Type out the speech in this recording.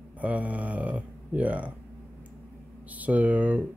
Yeah. So,